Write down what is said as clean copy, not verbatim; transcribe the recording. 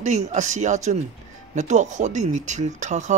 Ding a si ahcun na tuah khawh dingmi thil ṭha kha.